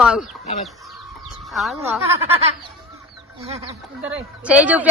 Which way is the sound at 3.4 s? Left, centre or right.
Right.